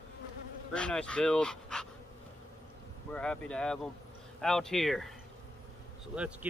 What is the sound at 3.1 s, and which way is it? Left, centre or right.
Speech, centre.